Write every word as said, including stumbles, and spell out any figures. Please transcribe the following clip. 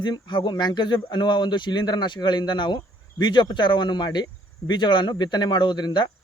ಹಾಗೂ ಮ್ಯಾಂಕೋಜೆಬ್ ಅನ್ನುವ ಒಂದು ಶಿಲೀಂಧ್ರನಾಶಕಗಳಿಂದ ನಾವು ಬೀಜೋಪಚಾರವನ್ನು ಮಾಡಿ ಬೀಜಗಳನ್ನು ಬಿತ್ತನೆ ಮಾಡುವುದರಿಂದ.